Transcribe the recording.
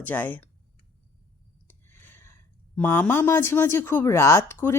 যায়। মামা মাঝে মাঝে খুব রাত করে।